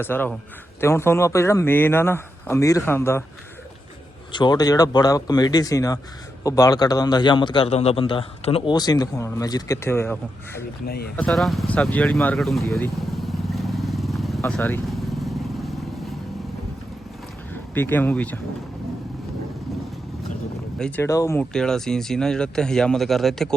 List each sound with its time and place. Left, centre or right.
0.0 s a man's voice: centre
4.3 s a man's voice: centre
10.8 s speech: left
11.2 s vehicle: centre
17.5 s speech: centre
20.7 s speech: centre